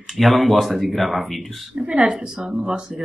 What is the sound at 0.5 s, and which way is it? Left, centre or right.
Speech, centre.